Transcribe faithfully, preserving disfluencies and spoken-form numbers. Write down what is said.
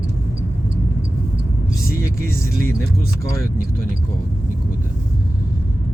Всі якісь злі, не пускають ніхто нікого нікуди.